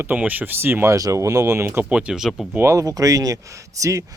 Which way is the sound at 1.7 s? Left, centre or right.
Right.